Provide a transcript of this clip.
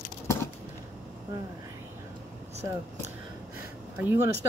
Alright. So, are you going to start?